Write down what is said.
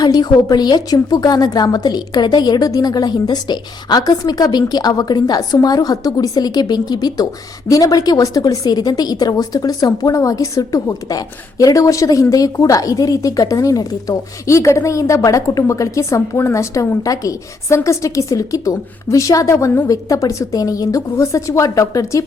ಹಳ್ಳಿ ಹೋಬಳಿಯ ಚಿಂಪುಗಾನ ಗ್ರಾಮದಲ್ಲಿ ಕಳೆದ 2 ದಿನಗಳ ಹಿಂದಷ್ಟೇ ಆಕಸ್ಮಿಕ ಬೆಂಕಿ ಅವಘಡದಿಂದ ಸುಮಾರು 10 ಗುಡಿಸಲಿಗೆ ಬೆಂಕಿ ಬಿದ್ದು ದಿನಬಳಕೆ ವಸ್ತುಗಳು ಸೇರಿದಂತೆ ಇತರ ವಸ್ತುಗಳು ಸಂಪೂರ್ಣವಾಗಿ ಸುಟ್ಟು ಹೋಗಿದೆ. 2 ವರ್ಷದ ಹಿಂದೆಯೂ ಕೂಡ ಇದೇ ರೀತಿ ಘಟನೆ ನಡೆದಿತ್ತು. ಈ ಘಟನೆಯಿಂದ ಬಡ ಕುಟುಂಬಗಳಿಗೆ ಸಂಪೂರ್ಣ ನಷ್ಟ ಉಂಟಾಗಿ ಸಂಕಷ್ಟಕ್ಕೆ ಸಿಲುಕಿದ್ದು ವಿಷಾದವನ್ನು ವ್ಯಕ್ತಪಡಿಸುತ್ತೇನೆ ಎಂದು ಗೃಹ ಸಚಿವ ಡಾ ಜಿ.